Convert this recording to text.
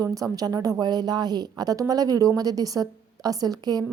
2 चमच्यानं ढवळलेलं आहे. आता तुम्हाला व्हिडिओमध्ये दिसत असेल की.